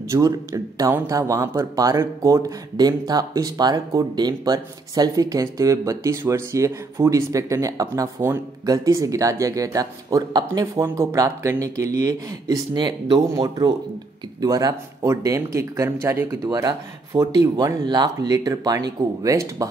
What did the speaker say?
जूर town था, वहां पर पारलकोट डैम था। इस पारलकोट डैम पर सेल्फी खींचते हुए 32 वर्षीय फूड इंस्पेक्टर ने अपना फ़ोन गलती से गिरा दिया गया था और अपने फ़ोन को प्राप्त करने के लिए इसने दो मोटरों द्वारा और डैम के कर्मचारियों के द्वारा 41 लाख लीटर पानी को वेस्ट।